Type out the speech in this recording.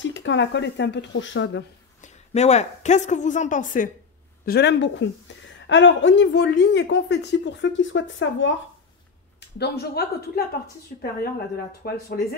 Quand la colle était un peu trop chaude. Mais ouais, qu'est-ce que vous en pensez? Je l'aime beaucoup. Alors, au niveau ligne et confetti, pour ceux qui souhaitent savoir, donc je vois que toute la partie supérieure là, de la toile, sur les